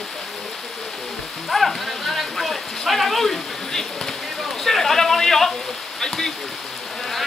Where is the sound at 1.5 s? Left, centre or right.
Centre.